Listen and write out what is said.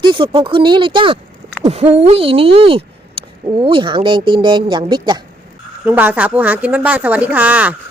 ที่สุดของคืนนี้เลยจ้าโอ้โหนี่ อุ้ยหางแดงตีนแดงอย่างบิ๊กจ้ะ ลุงบ่าวสาวปูหากินบ้านๆสวัสดีค่ะ